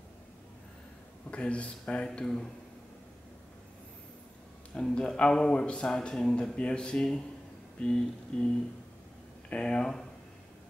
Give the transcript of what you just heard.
Okay, this is Baidu. And our website in the BLC, BEL.